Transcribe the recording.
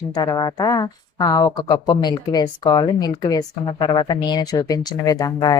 తర్వాత ఒక cup milk వేసుకోవాలి. మిల్క్ వేసుకున్న తర్వాత నేను చూపించిన విధంగా.